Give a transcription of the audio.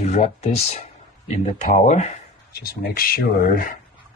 Wrap this in the towel. Just make sure.